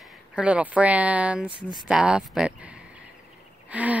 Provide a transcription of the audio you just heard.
Her little friends and stuff, but.